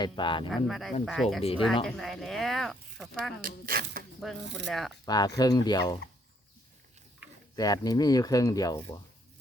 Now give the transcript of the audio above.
ปลาเนี่ยมัน ฝันว่าได้ มันโชคดีเด้เนาะ จักสิว่าจังไดแล้วก็ฟังเบิ่งพุ่นแล้ว ปลาเครื่องเดียวแปดนี่มีอยู่เครื่องเดียวบ่